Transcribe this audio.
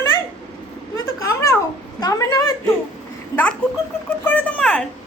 তুমি তো কামড়াও, কামড়ে নাও একটু, দাঁত কুটকুট কুটকুট করে তোমার।